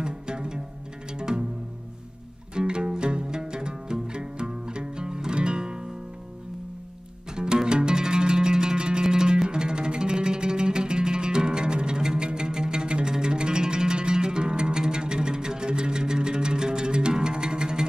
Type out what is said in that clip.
(no speech)